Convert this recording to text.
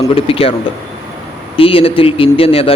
സംഘടിപ്പിക്കാറുണ്ട്. ഈ ഇനത്തിൽ ഇന്ത്യൻ.